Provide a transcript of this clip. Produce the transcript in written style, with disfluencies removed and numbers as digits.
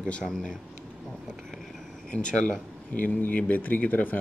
के सामने है और इंशाल्लाह ये बेहतरी की तरफ है।